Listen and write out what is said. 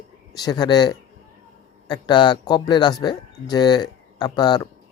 সেখানে একটা কমপ্লেন আসবে যে আপনার।